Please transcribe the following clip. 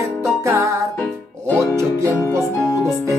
Tocar 8 tiempos mudos.